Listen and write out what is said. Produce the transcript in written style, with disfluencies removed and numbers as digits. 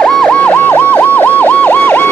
(no speech)